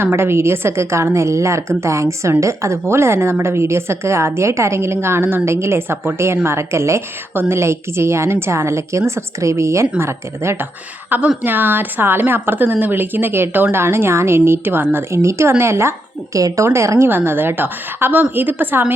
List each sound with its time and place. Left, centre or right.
0.0 s a woman's voice: right
11.1 s a woman's voice: right
17.1 s a woman's voice: right